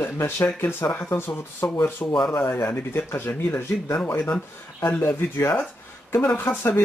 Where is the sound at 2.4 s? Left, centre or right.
Left.